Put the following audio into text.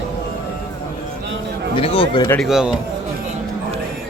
ഇതിന് കോപ്പിറൈറ്റ് അടിക്കുമോ?